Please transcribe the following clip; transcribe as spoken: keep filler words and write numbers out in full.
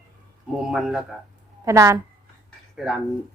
มุมมันแล้วก็ เพดาน เพดาน